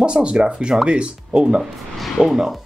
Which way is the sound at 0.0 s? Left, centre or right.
Right.